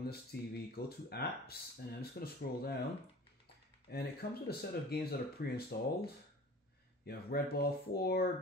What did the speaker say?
On this TV, go to apps, and I'm just going to scroll down, and it comes with a set of games that are pre-installed. You have Redball 4,